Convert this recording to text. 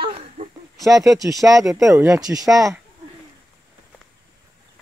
Sab thiab tsis sab ces tej zaum yog tsis sab.